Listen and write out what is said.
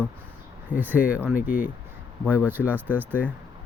এসে অনেকেই ভয় পাচ্ছিলো। আস্তে আস্তে।